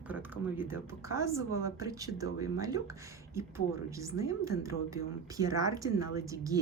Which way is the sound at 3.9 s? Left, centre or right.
Centre.